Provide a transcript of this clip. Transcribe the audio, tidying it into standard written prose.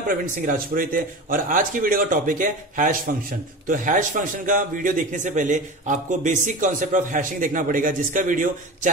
प्रवीण सिंह राजपुरोहित है और आज की वीडियो का टॉपिक है हैश फंक्शन। तो हैश फंक्शन का वीडियो देखने से पहले आपको basic concept of hashing देखना पड़ेगा, जिसका वीडियो।